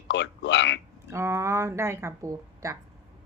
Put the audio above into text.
กดวาง อ๋อ ได้ค่ะปู่จ้ะ